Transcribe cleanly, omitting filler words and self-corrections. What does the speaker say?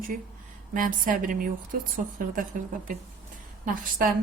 Çünki mənim səbrim yoxdur. Çox xırda-xırda bir naxışlarını.